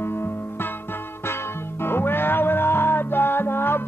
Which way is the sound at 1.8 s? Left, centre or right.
Left.